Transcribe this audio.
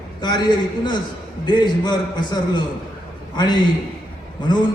कार्य इथूनच देशभर पसरलं आणि म्हणून.